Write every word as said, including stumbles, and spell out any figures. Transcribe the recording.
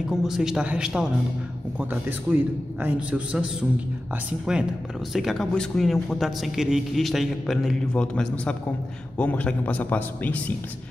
Como você está restaurando um contato excluído aí no seu Samsung A cinquenta. Para você que acabou excluindo um contato sem querer e queria estar aí recuperando ele de volta, mas não sabe como, vou mostrar aqui um passo a passo bem simples.